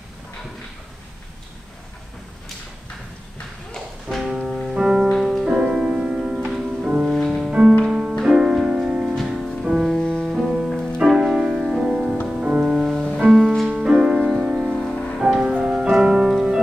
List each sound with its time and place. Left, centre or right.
4.2 s music: centre
5.0 s music: centre
5.4 s music: centre
9.8 s music: centre
10.2 s music: centre
10.7 s music: centre
11.1 s music: centre
12.8 s music: centre
14.9 s music: centre
15.1 s music: centre